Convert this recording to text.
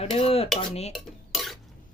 เด้อตอนนี้